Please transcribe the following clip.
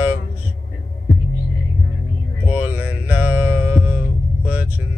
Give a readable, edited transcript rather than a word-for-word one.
Type shit, you know what I mean? Like, Pulling up, what you